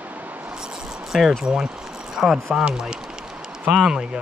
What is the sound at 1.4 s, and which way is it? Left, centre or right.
Speech, centre.